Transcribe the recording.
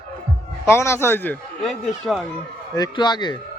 কখন আসা হয়েছে? এই তো একটু আগে। একটু আগে।